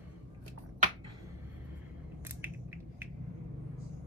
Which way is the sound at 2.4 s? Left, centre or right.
Centre.